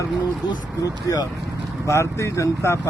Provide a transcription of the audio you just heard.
દુષ્કૃત્ય Bharatiya Janata.